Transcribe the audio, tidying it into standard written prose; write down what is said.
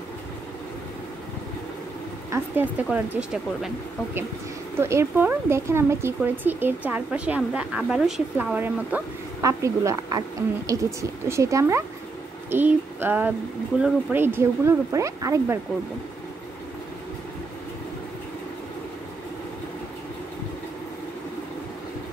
আস্তে আস্তে করার চেষ্টা করবেন। ওকে, তো এরপর দেখেন আমরা কি করেছি, এর চারপাশে আমরা আবারও সে ফ্লাওয়ারের মতো পাপড়িগুলো এঁকেছি। তো সেটা আমরা এই গুলোর উপরে, এই ঢেউগুলোর উপরে আরেকবার করব।